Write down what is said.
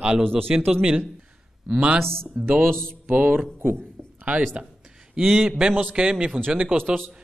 A los 200,000 más 2 por Q. Ahí está. Y vemos que mi función de costos